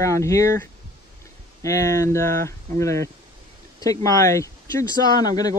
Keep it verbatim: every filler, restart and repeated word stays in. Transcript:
Around here, and uh, I'm gonna take my jigsaw and I'm gonna go.